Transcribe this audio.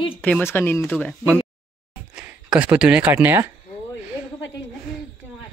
Famous का नीन मी तो काय मग कस पतू नाही काटण्या.